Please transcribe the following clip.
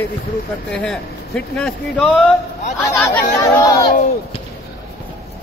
शुरू करते हैं फिटनेस की डोज। आधा घंटा रोज।